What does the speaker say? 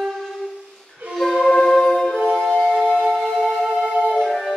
(no speech)